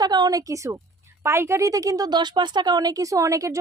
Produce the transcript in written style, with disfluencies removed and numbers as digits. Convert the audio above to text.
টাকা অনেক কিছু, পাইকারিতে কিন্তু 10-5 টাকা অনেক কিছু, অনেকের।